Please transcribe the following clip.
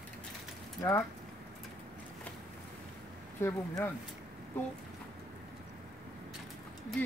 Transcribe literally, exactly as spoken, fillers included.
약 재보면 또 이게.